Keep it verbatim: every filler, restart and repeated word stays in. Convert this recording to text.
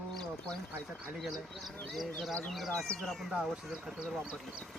Point फायच्या खाली गेला आहे. म्हणजे जर अजून जर असंच जर आपण दहा वर्ष जर खतं जर वापरली.